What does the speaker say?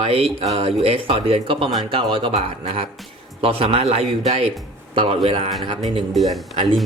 US ต่อเดือนก็ประมาณ 900 กว่าบาทนะครับ เราสามารถ live view ได้ตลอดเวลานะครับใน 1 เดือน